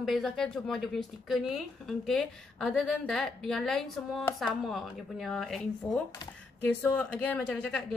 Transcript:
Membezakan cuma dia punya stiker ni. Okay. Other than that, yang lain semua sama dia punya info. Okay, so again macam saya cakap, dia